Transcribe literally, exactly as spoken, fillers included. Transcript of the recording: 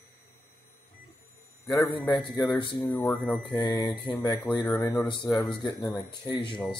Got everything back together, seemed to be working okay. I came back later and I noticed that I was getting an occasional